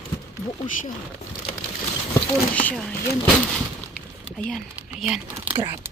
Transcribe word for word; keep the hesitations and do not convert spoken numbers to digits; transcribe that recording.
Buo siya. Full siya. Ayan, oh. Ayan, ayan. Grabe.